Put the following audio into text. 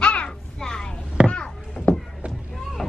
Outside. Out.